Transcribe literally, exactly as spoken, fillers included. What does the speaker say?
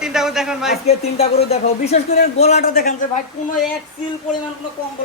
তিনটা করে দেখান ভাই। আজকে তিনটা করে দেখাও, বিশেষ করে গলাটা দেখান যে ভাই কোনো এক সিল পরিমাণ কোনো কম।